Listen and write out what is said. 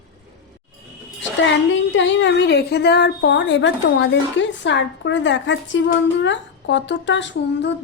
Standing time আমি রেখে দেওয়ার পর এবার তোমাদেরকে সার্ভ করে দেখাচ্ছি বন্ধুরা, কতটা সুন্দর।